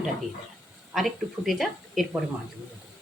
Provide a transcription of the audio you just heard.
দিয়ে দিলাম। আর একটু ফুটে যাক, এরপরে মাছগুলো দেবো।